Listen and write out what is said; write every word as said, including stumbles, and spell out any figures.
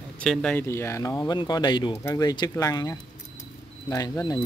Trên đây thì nó vẫn có đầy đủ các dây chức năng nhé. Đây rất là